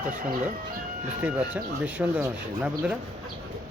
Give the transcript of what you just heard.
সুন্দর, বুঝতেই পারছেন, বেশ সুন্দর না বন্ধুরা?